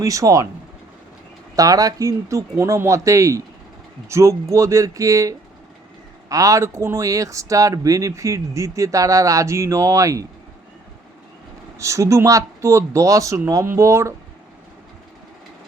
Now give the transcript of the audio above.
Commission, তারা কিন্তু কোনো মতেই যোগ্যদেরকে আর কোনো এক্সট্রা বেনিফিট দিতে তারা রাজি নয়। শুধুমাত্র 10 নম্বর।